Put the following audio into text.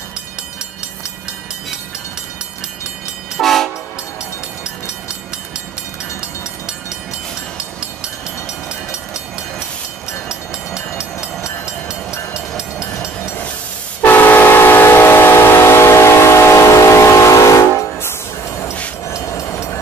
(no speech)